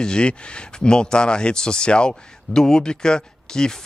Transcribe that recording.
Decidi montar a rede social do Ubica, que